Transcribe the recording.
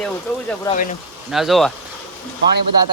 એવું કેવું છે પુરાભાઈનું? ના જોવા પાણી બધા.